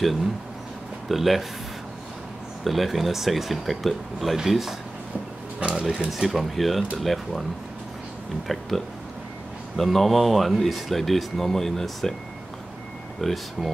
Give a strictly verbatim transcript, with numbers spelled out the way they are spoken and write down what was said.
The left, the left anal sac is impacted like this. Uh, like you can see from here, the left one impacted. The normal one is like this, normal anal sac, very small.